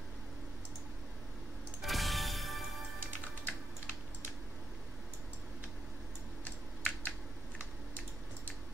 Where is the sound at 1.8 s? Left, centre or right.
Centre.